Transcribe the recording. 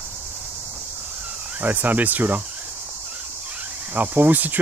Ouais, c'est un bestiau là. Alors pour vous situer